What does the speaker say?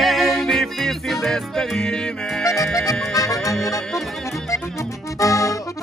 Es difícil despedirme.